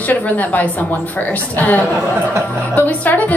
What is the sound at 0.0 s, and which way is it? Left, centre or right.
A woman's voice, left.